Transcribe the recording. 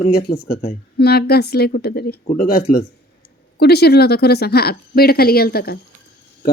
पण घेतलंस का काय? नाक घासलंय कुठेतरी. कुठं घासलंस? कुठे शिरला होता खरं सांग. हा, बेड खाली गेलता का?